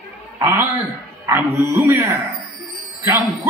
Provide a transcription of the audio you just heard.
I am Lumiere. Come.